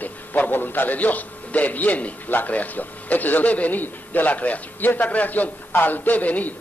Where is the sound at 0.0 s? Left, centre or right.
Left.